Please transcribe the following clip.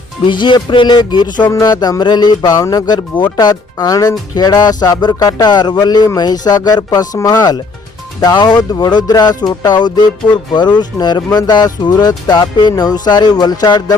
2 એપ્રિલે ગીર સોમનાથ, અમરેલી, ભાવનગર, બોટાદ, આણંદ, ખેડા, સાબરકાંઠા, અરવલ્લી, મહીસાગર, પંચમહાલ, દાહોદ, વડોદરા, છોટાઉદેપુર, ભરૂચ, નર્મદા, સુરત, તાપી, નવસારી, વલસાડ.